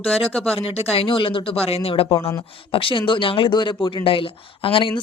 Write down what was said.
കൂട്ടുകാരൊക്കെ പറഞ്ഞിട്ട് കഴിഞ്ഞ കൊല്ലം തൊട്ട് പറയുന്നത് ഇവിടെ പോകണമെന്ന്. പക്ഷെ എന്തോ ഞങ്ങൾ ഇതുവരെ പോയിട്ടുണ്ടായില്ല. അങ്ങനെ ഇന്ന്.